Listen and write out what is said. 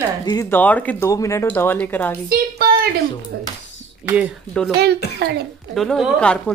दीदी दौड़ के 2 मिनट में दवा लेकर आ गई। ये डोलो डोलो है कि कारपोल?